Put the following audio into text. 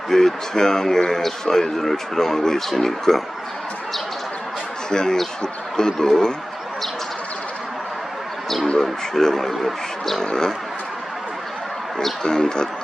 이 태양의 사이즈를 촬영하고 있으니까 태양의 속도도 한번 촬영을 해봅시다. 일단 다.